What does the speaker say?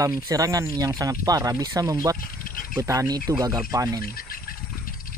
Serangan yang sangat parah bisa membuat petani itu gagal panen.